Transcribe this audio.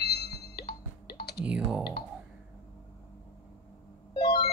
いいよ。